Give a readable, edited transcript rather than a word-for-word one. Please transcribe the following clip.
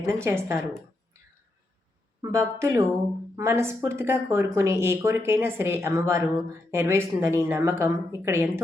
చేస్తారు. భక్తులు మనస్ఫూర్తిగా కోరుకునే ఏ కోరికైనా సరే అమ్మవారు నెరవేరుస్తుందని నమ్మకం ఇక్కడ ఎంతో.